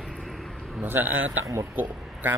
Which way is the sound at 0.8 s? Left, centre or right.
Right.